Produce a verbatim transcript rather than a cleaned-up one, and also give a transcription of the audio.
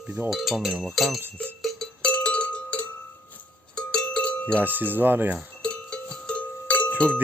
Bir de otlamıyor, bakar mısınız? Ya siz var ya. Çok.